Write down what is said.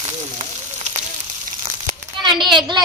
ఓకేనండి, ఎగ్గులు.